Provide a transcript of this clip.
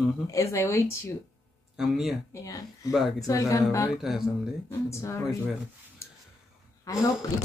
As I wait you. I'm here. Yeah. Back. It was So welcome back. a very tiresome day. Sorry. All is well. I hope it.